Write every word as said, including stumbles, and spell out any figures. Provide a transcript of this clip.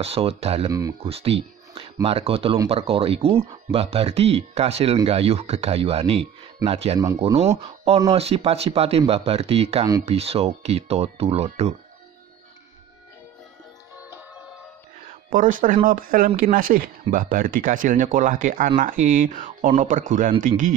Kersa dalem Gusti. Marga telung perkara iku Mbah Bardi kasil nggayuh gegayuhane. Nadyan mengkono ana sifat-sifate Mbah Bardi kang bisa kita tuladha. Para tresna P L M kinasih, Mbah Bardi kasil nyekolahke anake ana perguruan tinggi.